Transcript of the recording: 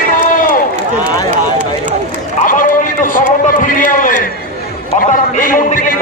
আবারও কিন্তু সমতা ফিরিয়ে আনলেন। অর্থাৎ এই মুহূর্তে কিন্তু।